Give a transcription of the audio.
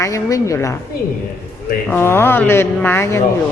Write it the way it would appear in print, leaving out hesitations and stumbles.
ยังวิ่งอยู่เหรอ นี่ไงเลน อ๋อ เลนม้ายังอยู่